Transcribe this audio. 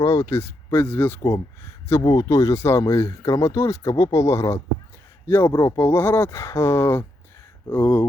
Справитись спецзв'язком. Це був той же самий Краматорськ або Павлоград. Я обрав Павлоград.